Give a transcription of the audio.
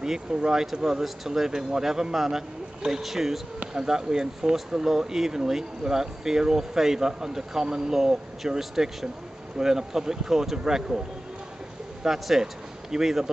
The equal right of others to live in whatever manner they choose, and that we enforce the law evenly without fear or favour under common law jurisdiction within a public court of record. That's it. You either